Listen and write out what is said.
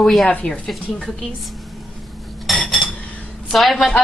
We have here 15 cookies. So I have my